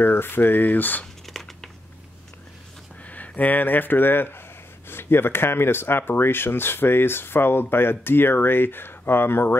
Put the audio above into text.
Phase. And after that, you have a communist operations phase, followed by a DRA morale.